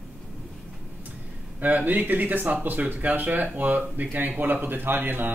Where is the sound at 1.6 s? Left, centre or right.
Right.